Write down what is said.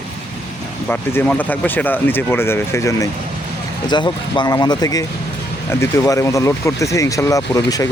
বাড়তি যে মালটা থাকবে সেটা নিচে পড়ে যাবে, সেই জন্যেই। যাই হোক, বাংলা মান্দা থেকে দ্বিতীয়বারের মতো লোড করতেছি। ইনশাল্লাহ পুরো বিষয়।